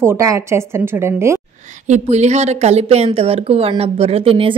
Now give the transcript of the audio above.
Photo add చేస్తాను చూడండి. ఈ పులిహోర కలిపేంత వరకు వాడు నా బుర్ర తినేసి.